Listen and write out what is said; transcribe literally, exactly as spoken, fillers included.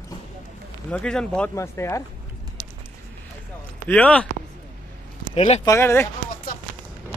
Location बहुत मस्त है यार। यो ले पकड़ दे।